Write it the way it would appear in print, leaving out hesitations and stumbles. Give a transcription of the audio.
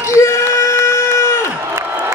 Yeah!